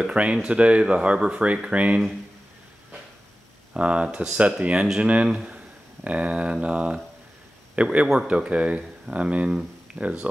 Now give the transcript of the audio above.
Crane today, the Harbor Freight crane, to set the engine in, and it worked okay. I mean, it was